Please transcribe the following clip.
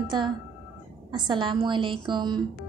তো আসসালামু আলাইকুম।